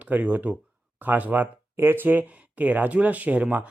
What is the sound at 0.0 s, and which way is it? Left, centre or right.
Speech, right.